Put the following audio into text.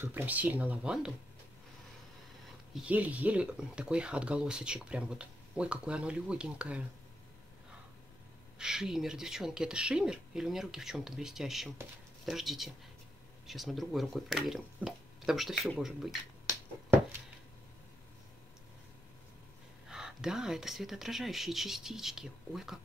Прям сильно лаванду. Еле-еле такой отголосочек прям вот. Ой, какое оно легенькое. Шиммер, девчонки, это шиммер? Или у меня руки в чем-то блестящем? Подождите. Сейчас мы другой рукой проверим. Потому что все может быть. Да, это светоотражающие частички. Ой, как